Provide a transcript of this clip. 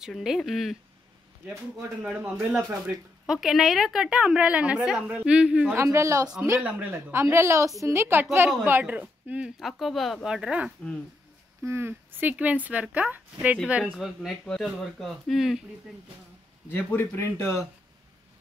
చూడండి. Jaipur cotton madam, umbrella fabric. Okay, Naira cut umbrella? Umbrella. Umbrella వస్తుంది. Umbrella. Umbrella వస్తుంది, cut work border, Hakoba బార్డరా, sequence work, thread work. Sequence work, neck work, Jaipuri print.